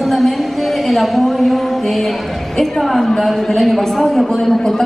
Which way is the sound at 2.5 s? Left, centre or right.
Centre.